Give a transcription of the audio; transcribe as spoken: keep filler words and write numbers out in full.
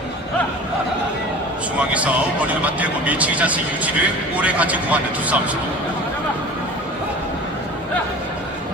중앙에서 머리를 맞대고 밀치기 자세 유지를 오래 가지고 가는 두 선수.